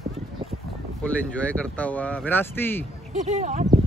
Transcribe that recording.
Full enjoy करता हुआ। विरासती।